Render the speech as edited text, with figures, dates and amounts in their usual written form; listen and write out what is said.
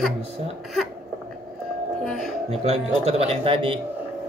Bisa. Naik lagi. Oh, ke tempat yang tadi.